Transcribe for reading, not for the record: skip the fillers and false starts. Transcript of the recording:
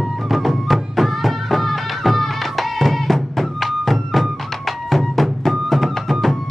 (no speech)